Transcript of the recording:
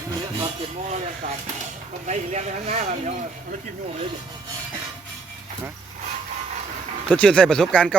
ตอน 7 โมงเราเรียนศาสตร์ตรงไหนเรียนไปข้างหน้าเราเดี๋ยว สดชื่นใส่ประสบการณ์เก่า